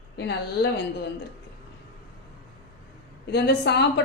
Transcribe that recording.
இப்படி நல்லா வெந்து வந்திருக்கு. இது வந்து சாப்பிட்ற.